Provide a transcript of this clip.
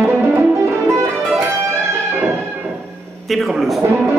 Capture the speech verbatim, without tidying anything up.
Típico blues.